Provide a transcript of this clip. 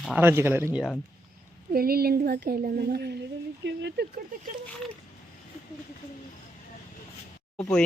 Orange colour இங்கேயா? வெளியிலேருந்து பார்க்க இல்லை அந்த மாதிரி. போய்.